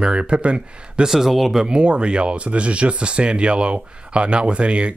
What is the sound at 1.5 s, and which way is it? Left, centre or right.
Speech, right.